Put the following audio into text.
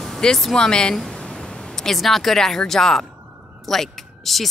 This woman is not good at her job. Like, she's